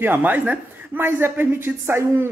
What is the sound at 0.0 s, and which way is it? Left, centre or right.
Speech, right.